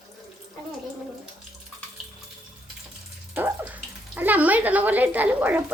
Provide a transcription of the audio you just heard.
അല്ല, അമ്മ ഇടണ പോലെ ഇട്ടാലും കുഴപ്പമില്ല.